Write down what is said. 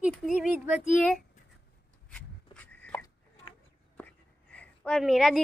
इतनी बीज बची है और मेरा।